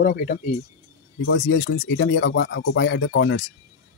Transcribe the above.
Of atom A, because here students atom A occupy at the corners.